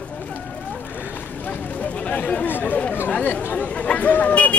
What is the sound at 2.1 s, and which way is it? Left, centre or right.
Chatter, left.